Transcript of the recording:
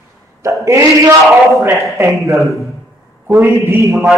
The area of rectangle, कोई भी हमारे।